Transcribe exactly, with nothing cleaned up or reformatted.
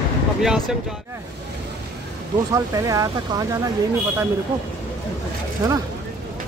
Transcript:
अब यहाँ से हम जा रहे हैं। दो साल पहले आया था, कहाँ जाना ये नहीं पता मेरे को, है ना।